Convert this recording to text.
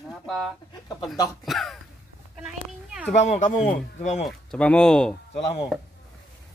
Kenapa? Kepentok. Kena ininya. Coba mu, kamu, coba mu. Coba mu. Coba mu.